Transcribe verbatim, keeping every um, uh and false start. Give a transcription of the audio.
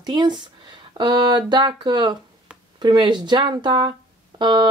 Atins. Uh, dacă primești geanta, uh,